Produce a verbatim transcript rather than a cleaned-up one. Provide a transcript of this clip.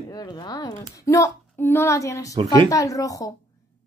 De verdad. No, no la tienes. ¿Por qué? Falta el rojo.